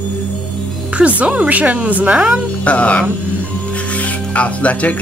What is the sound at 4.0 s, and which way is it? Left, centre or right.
Music, left.